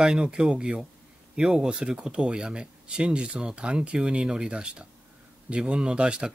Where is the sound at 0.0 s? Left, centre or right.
Centre.